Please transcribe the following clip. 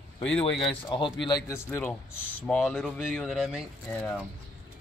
But either way, guys, I hope you like this little small little video that I made, and.